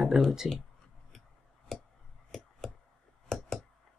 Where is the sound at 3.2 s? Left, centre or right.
Centre.